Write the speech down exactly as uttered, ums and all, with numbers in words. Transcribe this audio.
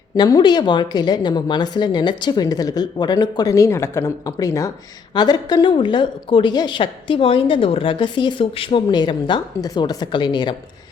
நம்முடைய வாழ்க்கையில் நம்ம மனசில் நினச்ச வேண்டுதல்கள் உடனுக்குடனே நடக்கணும் அப்படின்னா அதற்குன்னு உள்ள கூடிய சக்தி வாய்ந்த அந்த ஒரு ரகசிய சூக்ஷ்மம் நேரம் தான் இந்த சோடசக்கலை நேரம்.